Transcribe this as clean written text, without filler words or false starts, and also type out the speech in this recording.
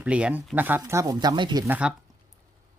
เหรียญนะครับ ถ้าผมจำไม่ผิดนะครับ